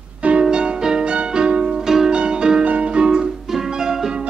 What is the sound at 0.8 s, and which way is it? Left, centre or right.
Music, right.